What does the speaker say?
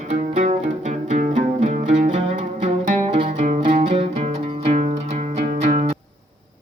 (no speech)